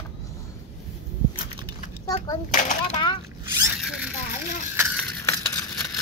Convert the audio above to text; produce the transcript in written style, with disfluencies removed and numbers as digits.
Sao con chị ra ba? Nhìn bạn nè.